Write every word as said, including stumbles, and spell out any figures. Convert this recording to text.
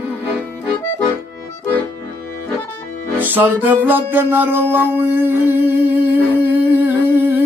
Sar devlaten arovavi.